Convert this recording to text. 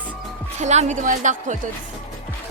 चला, आम्ही तुम्हाला दाखवतोच.